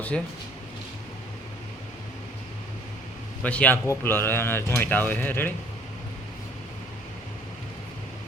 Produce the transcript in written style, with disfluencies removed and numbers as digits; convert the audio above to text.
આવશે. પછી આ કોપલર અને જોઈન્ટ આવે છે, રેડી.